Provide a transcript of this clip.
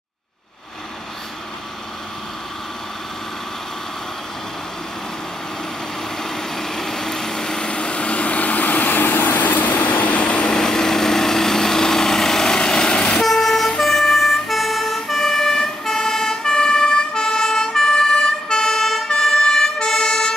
(no speech)